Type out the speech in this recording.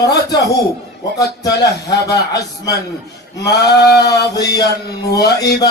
وقد تلهب عزما ماضيا وإبا.